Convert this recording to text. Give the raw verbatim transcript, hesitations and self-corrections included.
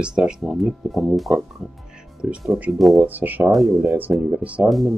Страшного нет, потому как, то есть, тот же доллар США является универсальным.